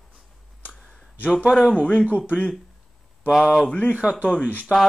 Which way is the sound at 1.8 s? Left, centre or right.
Left.